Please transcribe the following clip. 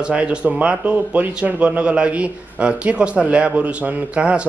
चाहे जस्तो माटो परीक्षण गर्नका लागि के कस्ता ल्याबहरू छन्, कहाँ छन्?